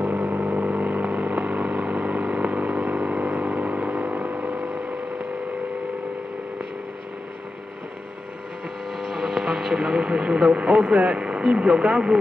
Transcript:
Wsparcie dla różnych źródeł OZE i biogazu.